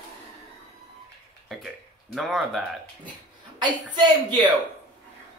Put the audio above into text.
Okay, no more of that. I saved you!